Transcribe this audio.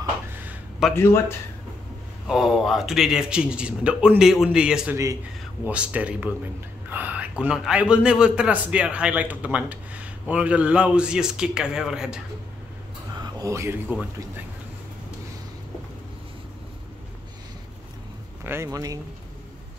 But you know what? Oh, today they have changed this, man. The ondeh ondeh yesterday was terrible, man. I could not, I will never trust their highlight of the month. One of the lousiest cake I've ever had. Oh, here we go, man, twin tank. Hey, morning.